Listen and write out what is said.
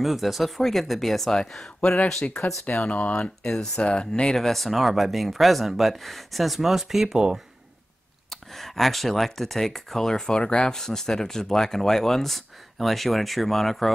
Remove this. So before we get to the BSI, what it actually cuts down on is native SNR by being present. But since most people actually like to take color photographs instead of just black and white ones, unless you want a true monochrome.